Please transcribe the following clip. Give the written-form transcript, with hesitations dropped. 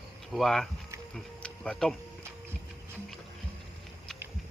ถั่ว ถั่วต้ม